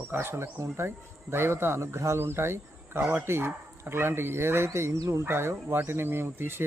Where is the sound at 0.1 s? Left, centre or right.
Right.